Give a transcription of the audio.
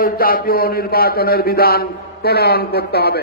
জাতীয় নির্বাচনের বিধান প্রণয়ন করতে হবে।